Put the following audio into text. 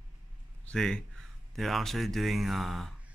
See, they're actually doing.